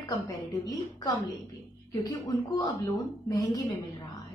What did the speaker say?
Comparatively कम लेंगे, क्योंकि उनको अब लोन महंगे में मिल रहा है।